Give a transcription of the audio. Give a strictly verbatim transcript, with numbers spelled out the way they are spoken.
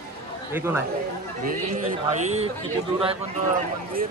इथून आहे. ए भाई, किती दूर आहे पण तो मंदिर.